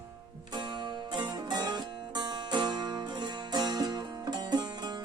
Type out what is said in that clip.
(no speech)